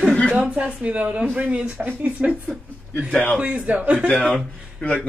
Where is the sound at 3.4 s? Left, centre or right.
Right.